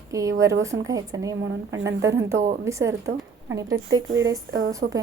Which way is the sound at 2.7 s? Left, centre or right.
Centre.